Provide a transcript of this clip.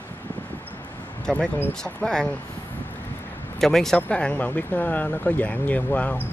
Cho mấy con sóc nó ăn. Cho mấy con sóc nó ăn mà không biết nó có dạng như hôm qua không.